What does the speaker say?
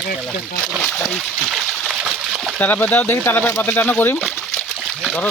Tilapia দাও দেখি, tilapia পাতিল টানো করিম, ধরো।